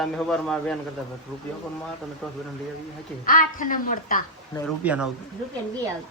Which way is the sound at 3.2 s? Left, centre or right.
Left.